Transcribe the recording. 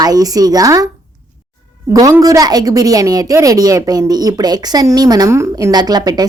స్పైసీగా గోంగూర ఎగ్ బిర్యానీ అయితే రెడీ అయిపోయింది. ఇప్పుడు ఎగ్స్ అన్నీ మనం ఇందాకలా.